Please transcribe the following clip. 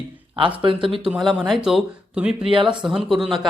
आजपर्यंत मी तुम्हाला म्हणायचो, तुम्ही प्रियाला सहन करू नका.